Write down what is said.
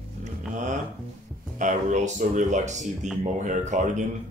I would also really like to see the mohair cardigan.